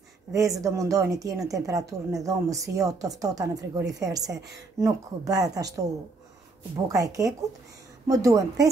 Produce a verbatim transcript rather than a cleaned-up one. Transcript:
Vezët do mundoheni të jenë në temperaturën e dhomës, jo të ftohta në frigorifer, se nuk bëhet ashtu buka e kekut. Më duhen.